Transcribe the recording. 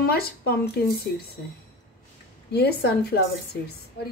चम्मच pumpkin seeds है, ये सनफ्लावर सीड्स। और।